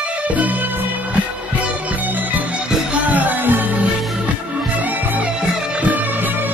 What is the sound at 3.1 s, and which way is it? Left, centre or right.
Music, right.